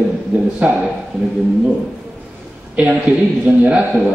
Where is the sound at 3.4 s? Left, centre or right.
Centre.